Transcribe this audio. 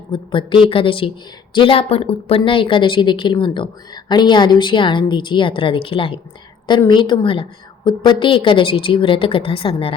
उत्पत्ती एकादशी, जिला आपण उत्पन्ना एकादशी देखील म्हणतो आणि या दिवशी आळंदीची यात्रा देखील आहे. तर मी तुम्हाला उत्पत्ती एकादशीची व्रतकथा सांगणार.